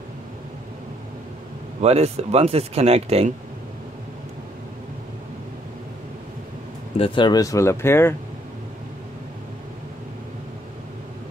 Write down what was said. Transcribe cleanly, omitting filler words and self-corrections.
Once it's connecting, the service will appear.